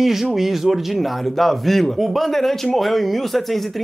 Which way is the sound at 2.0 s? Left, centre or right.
Centre.